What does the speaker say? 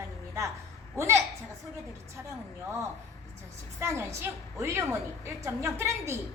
입니다. 오늘 제가 소개드릴 차량은요, 2014년식 올뉴 모닝 1.0 트렌디.